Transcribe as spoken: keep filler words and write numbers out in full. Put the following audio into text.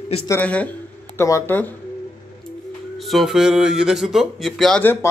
इस तरह है टमाटर। सो फिर ये देख सकते हो ये प्याज है।